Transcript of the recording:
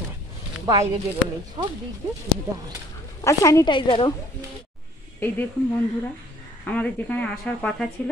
বাইরে বেরোলেই সব দিক দিয়ে সুবিধা হয়। আর স্যানিটাইজারও। এই দেখুন বন্ধুরা, আমাদের যেখানে আসার কথা ছিল।